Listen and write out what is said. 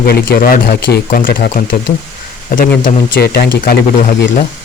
ಗಳಿಗೆ ರಾಡ್ ಹಾಕಿ ಕಾಂಕ್ರೀಟ್ ಹಾಕುವಂಥದ್ದು. ಅದಕ್ಕಿಂತ ಮುಂಚೆ ಟ್ಯಾಂಕಿ ಖಾಲಿ ಬಿಡುವ ಹಾಗೆ ಇಲ್ಲ.